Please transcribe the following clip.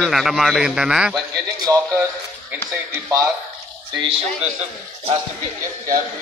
நடமாடுகின்றன. When getting lockers inside the park, the issued receipt has to be kept carefully.